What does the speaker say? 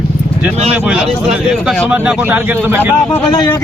જે તમે બોલ્યા અને એક જ સમાજના કોઈ ટાર્ગેટ તમે કર્યો. બધા.